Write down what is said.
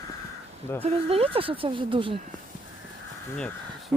Да. Тобі здається, що це вже дуже? Нет.